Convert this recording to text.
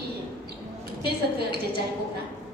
ที่สะเทือนจิตใจครูนะ